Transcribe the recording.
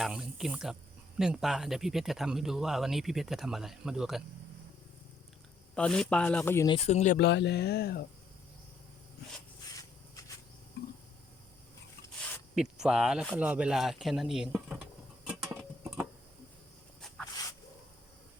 อย่างหนึ่งกินกับนึ่งปลาเดี๋ยวพี่เพชรจะทำให้ดูว่าวันนี้พี่เพชรจะทำอะไรมาดูกัน ตอนนี้ปลาเราก็อยู่ในซึ้งเรียบร้อยแล้ว ปิดฝาแล้วก็รอเวลาแค่นั้นเอง